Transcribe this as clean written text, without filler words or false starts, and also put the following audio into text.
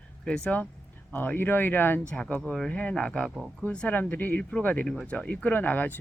그래서 이러이러한 작업을 해 나가고 그 사람들이 1%가 되는 거죠. 이끌어 나가.